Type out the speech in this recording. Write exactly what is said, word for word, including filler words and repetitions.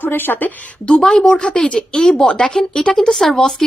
সাথে দুবাই বোরখাতে এই যে এই দেখেন, এটা কিন্তু সারভস্কি।